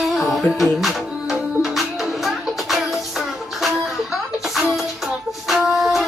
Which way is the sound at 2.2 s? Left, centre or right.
Centre.